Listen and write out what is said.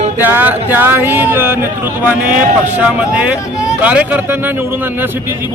त्याही नेतृत्वाने पक्षामध्ये कार्यकर्त्यांना निवडून आणण्यासाठी जी.